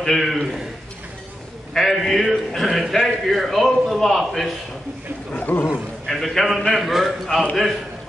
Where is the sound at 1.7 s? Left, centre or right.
Centre.